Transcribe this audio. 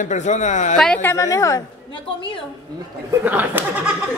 En persona. ¿Cuál está más mejor? No he comido.